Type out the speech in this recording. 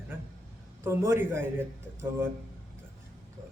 또 머리가 이래 그거.